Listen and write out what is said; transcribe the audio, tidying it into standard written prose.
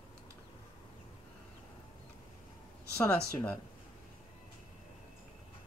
Chant national.